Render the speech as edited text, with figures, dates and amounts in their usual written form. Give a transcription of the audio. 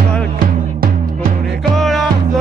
Con el corazón.